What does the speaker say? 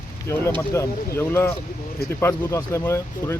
येवला येथे 5 बूथ असल्यामुळे सुरळीत.